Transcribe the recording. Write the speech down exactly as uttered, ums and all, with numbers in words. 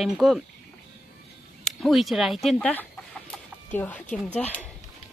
टाइमको उयो चाहिँ राखेको थियो नि त, त्यो के भन्छ।